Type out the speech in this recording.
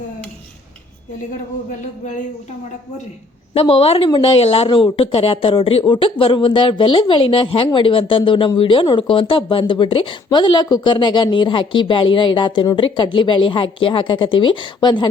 ಎಲಿಗಡುಬು ಬೆಲ್ಲದ ಬೇಳೆ ಊಟ ಮಾಡಕ್ಕೆ ಬರ್ರಿ. ನಮ್ಮ ಅವ್ವಾರ ನಿಮ್ಮನ್ನ ಎಲ್ಲಾರು ಊಟಕ್ಕೆ ಕರ್ಯಾತಾರ ನೋಡ್ರಿ. ಊಟಕ್ಕೆ ಬರೋ ಮುಂದೆ ಬೆಲ್ಲದ ಬ್ಯಾಳಿನ ಹೆಂಗೆ ಮಾಡಿವಂತಂದು ನಮ್ಮ ವಿಡಿಯೋ ನೋಡ್ಕೊಂತ ಬಂದ್ಬಿಡ್ರಿ. ಮೊದಲ ಕುಕ್ಕರ್ನಾಗ ನೀರು ಹಾಕಿ ಬ್ಯಾಳಿನ ಇಡಾತೀವಿ ನೋಡ್ರಿ. ಕಡ್ಲಿ ಬ್ಯಾಳಿ ಹಾಕಾಕತ್ತೀವಿ. ಒಂದು.